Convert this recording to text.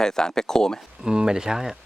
ช้สารแพคโคไหม ไม่ได้ใช้อะ